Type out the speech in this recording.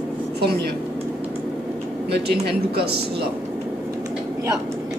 Von mir. Mit den Herrn Lukas zusammen. Ja.